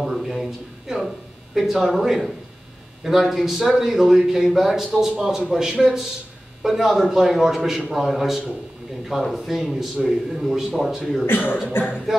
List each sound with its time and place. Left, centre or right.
0.0 s speech: centre
11.2 s speech: left